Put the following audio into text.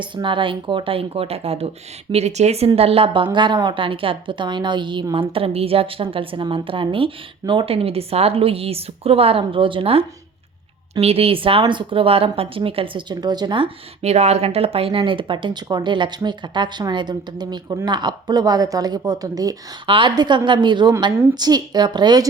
చేస్తున్నారా ఇంకోట ఇంకోట కాదు, మీరు చేసిందల్లా బంగారం అవటానికి అద్భుతమైన ఈ మంత్రం, బీజాక్షరం కలిసిన మంత్రాన్ని 108 సార్లు ఈ శుక్రవారం రోజున మీరు ఈ శ్రావణ శుక్రవారం పంచమి కలిసి వచ్చిన రోజున మీరు 6 గంటల పైన అనేది పట్టించుకోండి. లక్ష్మీ కటాక్షం అనేది ఉంటుంది. మీకున్న అప్పుల బాధ తొలగిపోతుంది. ఆర్థికంగా మీరు మంచి ప్రయోజనం.